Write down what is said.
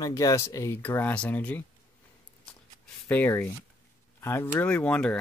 I guess a grass energy. Fairy. I really wonder